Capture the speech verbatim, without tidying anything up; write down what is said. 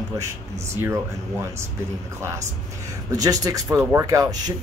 Push the zero and one, splitting the class. Logistics for the workout should